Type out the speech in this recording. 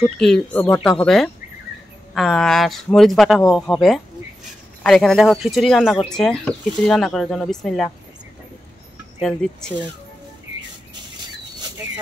শুটকি ভর্তা হবে আর মরিচ বাটা হবে। আর এখানে দেখো খিচুড়ি রান্না করছে। খিচুড়ি রান্না করার জন্য বিসমিল্লাহ তেল দিচ্ছে।